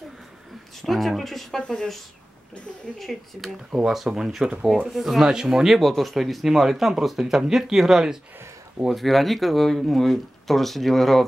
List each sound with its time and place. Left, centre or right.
0.8 s speech: centre
1.6 s speech: centre
3.0 s speech: centre